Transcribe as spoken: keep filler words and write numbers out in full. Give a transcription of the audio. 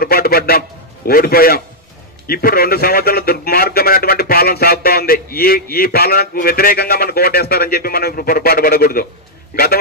పొరపాటు పడ్డాం, ఓడిపోయాం. ఇప్పుడు రెండు సంవత్సరాలు దుర్మార్గమైనటువంటి పాలన సాగుతా ఉంది. ఈ ఈ పాలనకు వ్యతిరేకంగా మనకు ఓటేస్తారని చెప్పి మనం ఇప్పుడు పొరపాటు పడకూడదు. గతంలో.